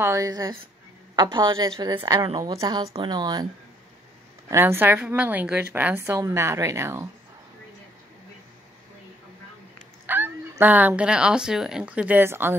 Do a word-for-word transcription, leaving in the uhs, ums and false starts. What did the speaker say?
Apologize, apologize for this. I don't know what the hell's going on. And I'm sorry for my language, but I'm so mad right now. I'm gonna also include this on the